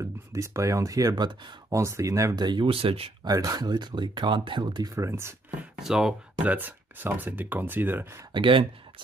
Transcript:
display on here, but honestly in everyday usage I literally can't tell the difference. So that's something to consider. Again,